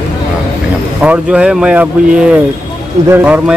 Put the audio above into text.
और जो है मैं अब ये इधर और मैं।